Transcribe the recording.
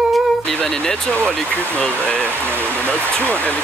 Lige været i Netto og lige købt noget mad til turen. Jeg lige